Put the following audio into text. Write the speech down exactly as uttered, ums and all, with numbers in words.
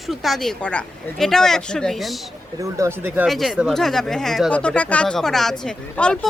সুতা দিয়ে করা। এটাও একশো বিশ। এটা উল্টা পাশে দেখলে এই যে বোঝা যাবে, হ্যাঁ, কতটা কাজ করা আছে। অল্প।